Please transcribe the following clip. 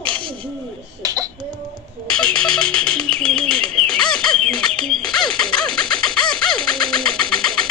是。